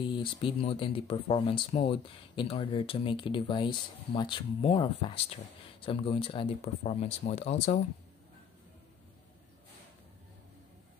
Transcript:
The speed mode and the performance mode in order to make your device much more faster. So I'm going to add the performance mode also.